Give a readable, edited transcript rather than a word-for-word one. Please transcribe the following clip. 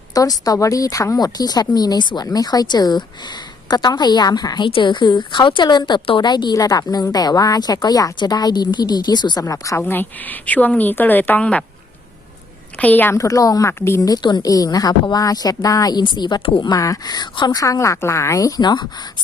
ต้นสตรอเบอรี่ทั้งหมดที่แคทมีในสวนไม่ค่อยเจอ ก็ต้องพยายามหาให้เจอคือเขาเจริญเติบโตได้ดีระดับหนึ่งแต่ว่าแคทก็อยากจะได้ดินที่ดีที่สุดสำหรับเขาไง ช่วงนี้ก็เลยต้องแบบ พยายามทดลองหมักดินด้วยตนเองนะคะ เพราะว่าแคทได้อินทรีย์วัตถุมาค่อนข้างหลากหลายเนาะ